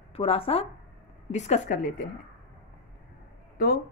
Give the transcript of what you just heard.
थोड़ा सा डिस्कस कर लेते हैं। तो।